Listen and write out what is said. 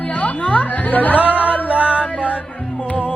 Nalalaman mo.